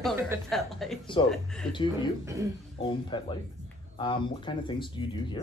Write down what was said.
Owner of Petlife. So the two of you own Petlife. What kind of things do you do here?